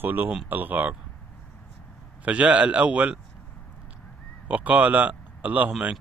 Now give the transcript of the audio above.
دخولهم الغار. فجاء الأول وقال: اللهم إن